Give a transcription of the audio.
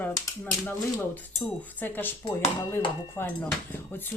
Налила от в це кашпо, я налила буквально оцю.